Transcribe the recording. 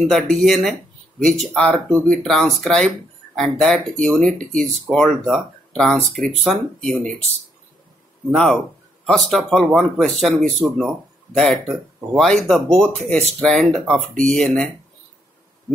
The DNA which are to be transcribed, and that unit is called the transcription units. Now, first of all, one question we should know that why the both a strand of DNA.